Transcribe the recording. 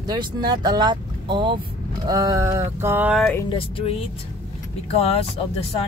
There's not a lot of car in the street because of the sun.